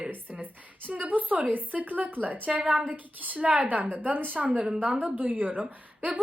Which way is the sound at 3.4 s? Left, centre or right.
Right.